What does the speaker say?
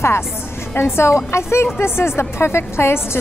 Fest. And so I think this is the perfect place to